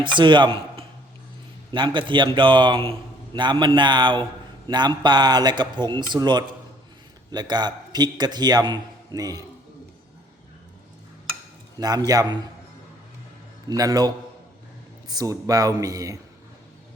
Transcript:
เชื่อม น้ำกระเทียมดอง น้ำมะนาว น้ำปลา และก็ผงชูรส แล้วก็พริกกระเทียม นี่ น้ำยำนรก สูตรบ่าวหมี